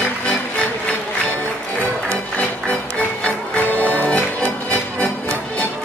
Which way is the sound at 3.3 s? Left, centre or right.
Left.